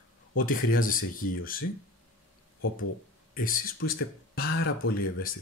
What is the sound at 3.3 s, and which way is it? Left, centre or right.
Speech, left.